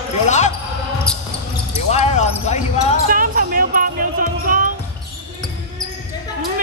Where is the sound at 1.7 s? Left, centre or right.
Left.